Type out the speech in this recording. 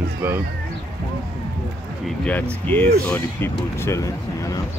Boat. The jet skis, all the people chilling, you know.